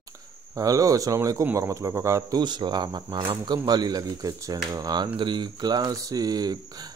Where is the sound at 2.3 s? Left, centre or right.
Right.